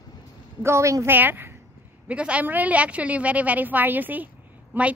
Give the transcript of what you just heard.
Going there. Because I'm really actually very, very far, you see. My